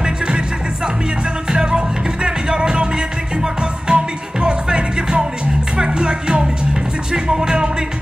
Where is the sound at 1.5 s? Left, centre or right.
Right.